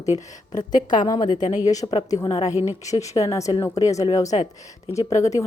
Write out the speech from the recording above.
होतील. प्रत्येक कामामध्ये त्यांना यशप्राप्ती होणार आहे. शिक्षण असेल, नोकरी असेल, व्यवसायात त्यांची प्रगती.